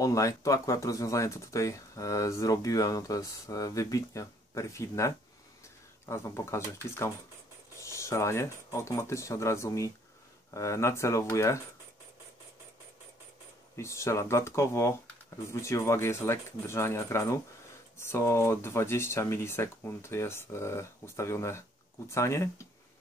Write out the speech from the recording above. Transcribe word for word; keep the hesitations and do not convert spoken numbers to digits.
Online. To akurat rozwiązanie, co tutaj e, zrobiłem, no to jest e, wybitnie perfidne. Teraz Wam pokażę. Wciskam strzelanie. Automatycznie od razu mi e, nacelowuje i strzela. Dodatkowo, jak zwrócicie uwagę, jest lekkie drżenie ekranu. Co dwadzieścia milisekund jest e, ustawione kucanie.